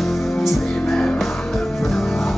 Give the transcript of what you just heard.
Treat me like a criminal.